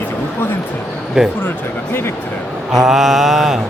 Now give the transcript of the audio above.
이제 5% 네. 5%를 저희가 payback 드려요. 아.